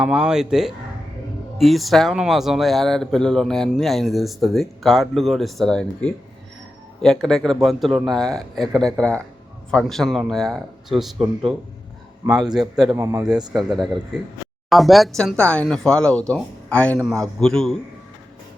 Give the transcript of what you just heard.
మా మామ అయితే ఈ శ్రావణ మాసంలో ఏడాది పిల్లలు ఉన్నాయని ఆయన తెలుస్తుంది. కార్డులు కూడా ఇస్తారు ఆయనకి. ఎక్కడెక్కడ బంతులు ఉన్నాయా, ఎక్కడెక్కడ ఫంక్షన్లు ఉన్నాయా చూసుకుంటూ మాకు చెప్తాడు, మమ్మల్ని తీసుకెళ్తాడు అక్కడికి. ఆ బ్యాచ్ అంతా ఆయన ఫాలో అవుతాం. ఆయన మా గురువు.